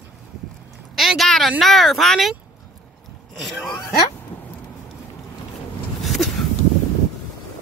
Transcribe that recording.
Ain't got a nerve, honey.